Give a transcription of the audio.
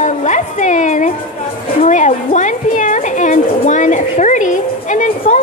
Lesson at 1 p.m. and 1:30, and then.